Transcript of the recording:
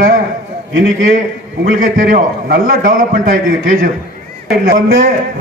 இன்னைக்கு உங்களுக்கே தெரியும், நல்ல டெவலப்மெண்ட் ஆகிக்குது கேஜிஎஃப் வந்து.